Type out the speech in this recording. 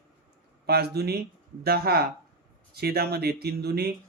5 दुनी 10, छेदामध्ये 3 दुनी.